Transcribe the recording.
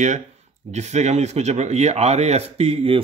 है, जिससे कि हम इसको जब ये RASP।